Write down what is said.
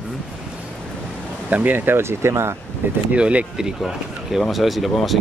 También estaba el sistema de tendido eléctrico, que vamos a ver si lo podemos